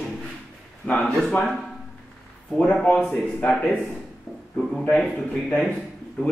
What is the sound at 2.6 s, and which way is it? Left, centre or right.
Speech, centre.